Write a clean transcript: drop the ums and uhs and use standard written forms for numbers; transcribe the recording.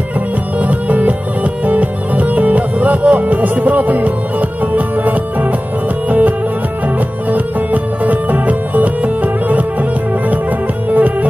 Γεια σου, Δράκο. Ως την πρώτη.